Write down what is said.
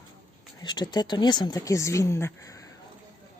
Jeszcze te to nie są takie zwinne.